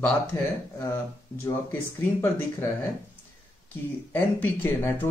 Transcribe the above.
बात है जो आपके स्क्रीन पर दिख रहा है कि NPK